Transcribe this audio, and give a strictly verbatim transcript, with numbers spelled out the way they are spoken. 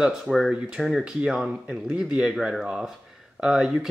Where you turn your key on and leave the EggRider off. Uh, you can